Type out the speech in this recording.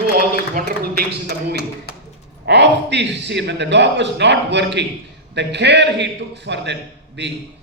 All those wonderful things in the movie. Off the scene, when the dog was not working, the care he took for that being.